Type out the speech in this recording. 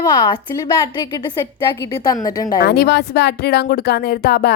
വാച്ചിൽ battery ഒക്കെ ഇട്ട് set ആക്കിയിട്ട് തന്നിട്ടുണ്ടായിരുന്നു. ഞാൻ ഈ വാച്ച് ബാറ്ററി ഇടാൻ കൊടുക്കാൻ നേരത്തെ ആ